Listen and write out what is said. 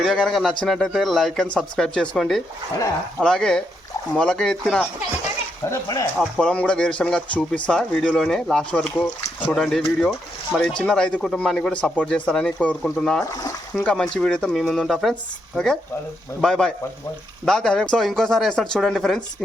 Video కనుక నచ్చినట్టయితే like and subscribe చేసుకోండి. అలాగే మొలక ఎత్తిన ఆ పొలం కూడా వేరుశనగ చూపిస్తా వీడియోలోనే, లాస్ట్ వరకు చూడండి వీడియో. మరి చిన్న రైతు కుటుంబాన్ని కూడా సపోర్ట్ చేస్తారని కోరుకుంటున్నా. ఇంకా మంచి వీడియోతో మీ ముందు ఉంటా friends. Okay, bye bye. దాతే. So ఇంకోసారి వేస్తాడు చూడండి ఫ్రెండ్స్.